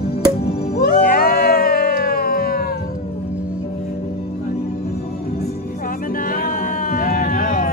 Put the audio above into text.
Yeah. Promenade.